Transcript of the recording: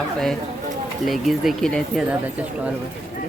आहे, लेगीज देखील आहेत या दादाच्या स्टॉलवर.